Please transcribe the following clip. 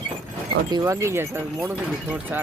2:30 વાગી ગયા છે, મોડું થઈ ગયું થોડું.